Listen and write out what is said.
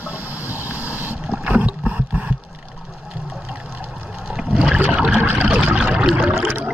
(no speech)